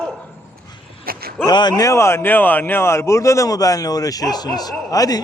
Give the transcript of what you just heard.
Ya ne var, ne var, ne var? Burada da mı benimle uğraşıyorsunuz? Hadi.